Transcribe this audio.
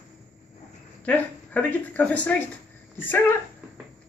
Gel. Hadi git kafesine git. Gitsene lan.